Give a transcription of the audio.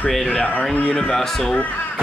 Created our own universal.